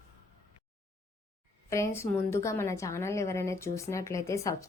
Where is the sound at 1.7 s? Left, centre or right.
Centre.